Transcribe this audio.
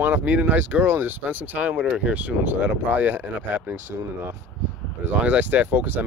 Want to meet a nice girl and just spend some time with her here soon. So that'll probably end up happening soon enough. But as long as I stay focused on